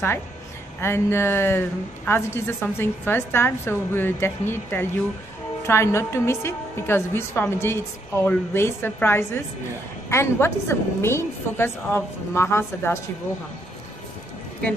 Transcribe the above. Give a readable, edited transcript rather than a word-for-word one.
And as it is something first time, so we'll definitely tell you, try not to miss it, because with Swamiji it's always surprises. Yeah. And what is the main focus of Mahasadashivoham? You can